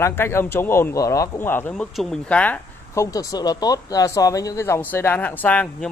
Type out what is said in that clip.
Năng cách âm chống ồn của nó cũng ở cái mức trung bình khá, không thực sự là tốt so với những cái dòng sedan hạng sang, nhưng.